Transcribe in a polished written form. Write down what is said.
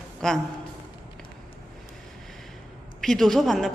그러니까 비도서.